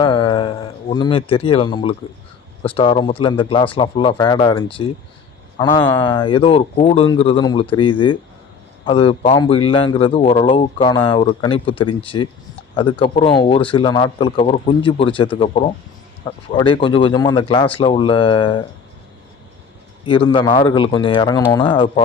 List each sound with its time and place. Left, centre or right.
0.0 s a man's voice: centre
20.1 s a man's voice: centre